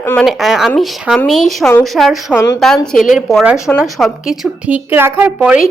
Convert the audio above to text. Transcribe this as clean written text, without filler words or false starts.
মানে আমি স্বামী, সংসার, সন্তান, ছেলের পড়াশোনা সব কিছু ঠিক রাখার পরেই।